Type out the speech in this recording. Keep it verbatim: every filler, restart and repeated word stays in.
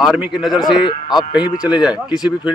Army की नज़र से आप कहीं भी चले जाए, किसी भी फील्ड।